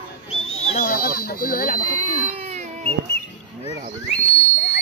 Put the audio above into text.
لا هو يا كابتن كله يلعب يا كابتن. ما يلعب.